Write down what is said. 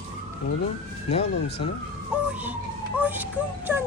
Oğlum ne alalım sana? Ay aşkım sen.